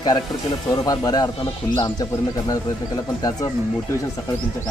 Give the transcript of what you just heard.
Character केलं, थोडंफार बऱ्या अर्थानं खुल्लं आमच्यापर्यंत करण्याचा प्रयत्न केला, पण त्याचं मोटिवेशन सकाळी तुमच्या.